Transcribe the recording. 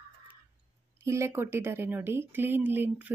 ಇಲ್ಲೇ ಕೊಟ್ಟಿದ್ದಾರೆ ನೋಡಿ, ಕ್ಲೀನ್ ಲಿಂಟ್.